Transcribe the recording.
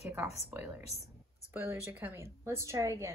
Kick off spoilers. Spoilers are coming. Let's try again.